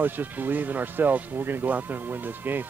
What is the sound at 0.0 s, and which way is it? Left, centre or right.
Speech, right.